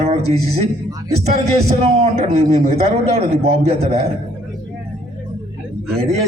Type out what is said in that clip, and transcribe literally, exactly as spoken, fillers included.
చేసేసి ఇస్తారు చేస్తున్నాం అంటాడు. మీ మిగతా రోడ్డు ఎవడు? నీ బాబు చేస్తాడా? ఏడి?